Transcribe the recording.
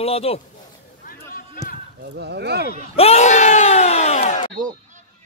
Vlado.